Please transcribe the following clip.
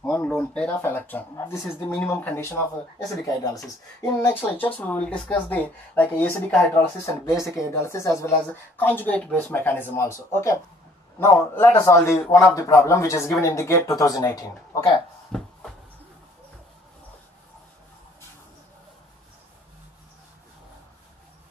One lone pair of electron. This is the minimum condition of acidic hydrolysis. In next lectures we will discuss the like acidic hydrolysis and basic hydrolysis as well as conjugate base mechanism also. Okay. Now let us solve the one of the problem which is given in the GATE 2018. Okay.